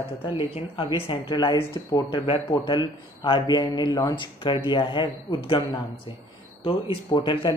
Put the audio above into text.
था, लेकिन अब ये centralised portal, web portal RBI ने लॉन्च कर दिया है उद्गम नाम से। तो इस पोर्टल का